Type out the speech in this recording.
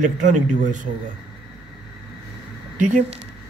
Electronic device होगा, ठीक है।